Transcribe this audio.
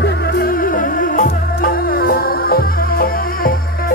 Gending.